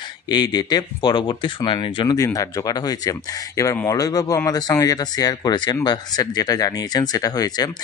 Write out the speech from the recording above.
এই ডেটে পরবর্তী শুনানির জন্য দিন ধার্য করা হয়েছে। এবার মলয়বাবু আমাদের সঙ্গে যেটা শেয়ার করেছেন বা যেটা জানিয়েছেন সেটা হয়েছে।